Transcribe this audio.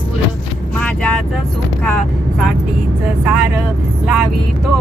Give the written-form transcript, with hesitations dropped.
माझ्याच सुखासाठीच सार लावितो.